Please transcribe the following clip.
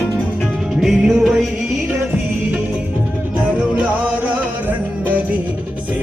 విలువైనది నరులారా రండని.